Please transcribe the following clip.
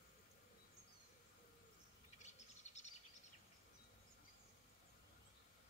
(no speech)